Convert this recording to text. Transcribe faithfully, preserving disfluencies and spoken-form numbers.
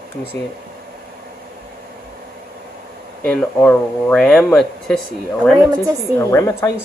Let me see it. In Aromatisse. Aromatisse? Aromatisse?